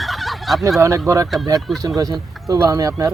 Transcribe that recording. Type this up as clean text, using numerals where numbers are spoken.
আপনি ভাই অনেক বড় একটা ব্যাড কোশ্চেন করেছেন, তবু আমি আপনার।